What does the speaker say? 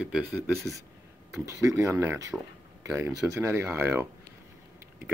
At this. This is completely unnatural. Okay, in Cincinnati, Ohio, you